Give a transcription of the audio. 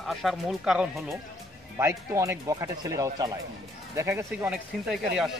আসার মূল কারণ হলো বাইক তো অনেক বখাটে ছেলেরাও চালায়, দেখা গেছে কি অনেক ছিনতাইকারী আসে।